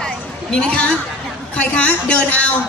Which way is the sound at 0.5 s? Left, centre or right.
Left.